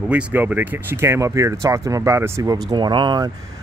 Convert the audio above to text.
Weeks ago, but she came up here to talk to them about it, see what was going on.